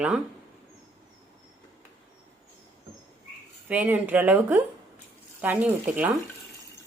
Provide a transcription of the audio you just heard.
வேணுன்ற அளவுக்கு தண்ணி ஊற்றிக்கலாம்.